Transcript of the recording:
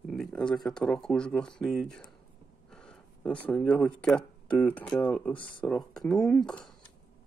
Mindig ezeket rakosgatni így. Azt mondja, hogy kettőt kell összeraknunk.